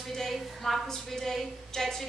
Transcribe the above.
Ready, Michael's ready, Jake's ready.